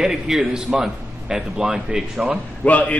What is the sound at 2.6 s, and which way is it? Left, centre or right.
Speech, left.